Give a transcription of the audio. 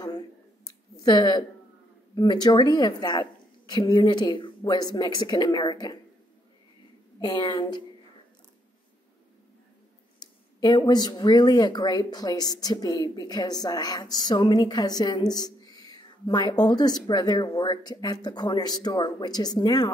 The majority of that community was Mexican American. And it was really a great place to be because I had so many cousins. My oldest brother worked at the corner store, which is now